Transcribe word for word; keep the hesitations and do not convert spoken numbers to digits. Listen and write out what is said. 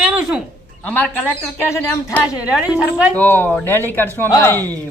એનું શું? અમાર કલેક્ટર કહે છે ને એમ થાય છે. રેડી સરપંચ? તો ડેલી કરશું અમે. અહીં.